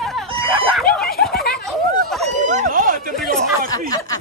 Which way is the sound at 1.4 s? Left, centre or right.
Left.